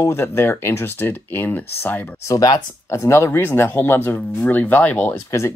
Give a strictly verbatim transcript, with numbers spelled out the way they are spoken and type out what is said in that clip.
That they're interested in cyber. So that's, that's another reason that home labs are really valuable, is because it